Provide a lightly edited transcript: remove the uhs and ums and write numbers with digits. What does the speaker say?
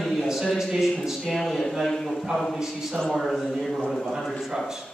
The Cetic station in Stanley at night, you'll probably see somewhere in the neighborhood of 100 trucks.